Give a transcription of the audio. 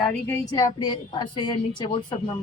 આવી ગઈ છે આપણી પાસે. નીચે વોટ્સઅપ નંબર.